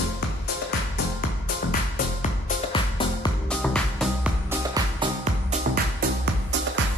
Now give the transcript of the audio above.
(no speech)